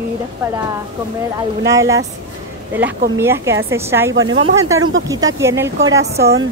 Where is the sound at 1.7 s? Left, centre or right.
Centre.